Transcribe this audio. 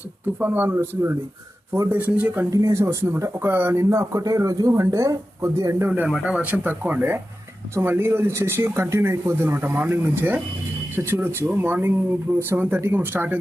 తుఫాన్ వానలు వస్తుంది చూడండి. 4 డేస్ నుంచి కంటిన్యూస్ వస్తుంది అనమాట. ఒక నిన్న ఒక్కటే రోజు వన్ డే కొద్దిగా ఎండ ఉండే అనమాట, వర్షం తక్కువ ఉండే. సో మళ్ళీ ఈ రోజు వచ్చేసి కంటిన్యూ అయిపోద్ది అనమాట మార్నింగ్ నుంచే. సో చూడొచ్చు, మార్నింగ్ ఇప్పుడు 7:30కి స్టార్ట్.